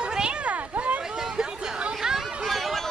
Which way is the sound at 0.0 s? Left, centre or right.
Right.